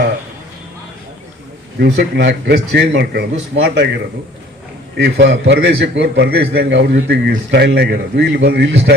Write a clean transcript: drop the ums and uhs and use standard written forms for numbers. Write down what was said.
ದಿವ್ಸಕ್ಕೆ ನಾಲ್ಕು dress change ಮಾಡ್ಕೊಳ್ಳೋದು, ಸ್ಮಾರ್ಟ್ ಆಗಿರೋದು. ಈ ಪರದೇಶಕ್ಕೆ ಹೋದ್ರೆ ಪರದೇಶದಂಗೆ ಅವ್ರ ಜೊತೆಗೆ ಸ್ಟೈಲ್ನಾಗ ಇರೋದು, ಇಲ್ಲಿ ಬಂದ್ರೆ ಇಲ್ಲಿ ಸ್ಟೈಲ್.